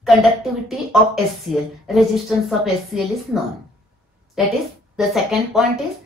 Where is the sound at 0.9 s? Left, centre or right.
Centre.